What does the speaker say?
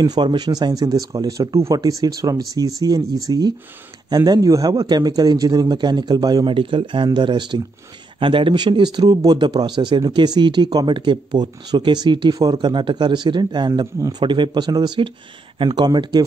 Information science in this college. So 240 seats from CEC and ECE, and then you have a chemical engineering, mechanical, biomedical, and the resting. And the admission is through both the process, KCET, COMEDK both. So KCET for Karnataka resident and 45% of the seat, and COMEDK